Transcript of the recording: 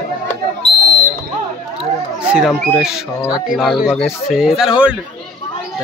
শ্রীরামপুরের shot, লালবাগের save.